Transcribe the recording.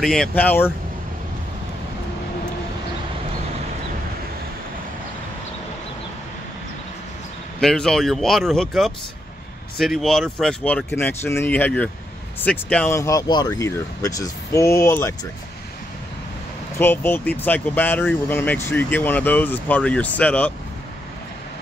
Amp power. There's all your water hookups, city water, fresh water connection. Then you have your 6-gallon hot water heater, which is full electric. 12 volt deep cycle battery. We're gonna make sure you get one of those as part of your setup.